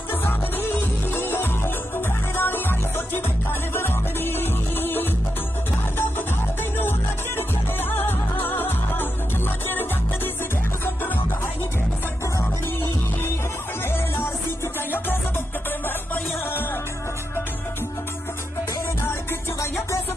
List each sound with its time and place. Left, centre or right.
0.2 s music: left
3.7 s music: left
7.9 s music: left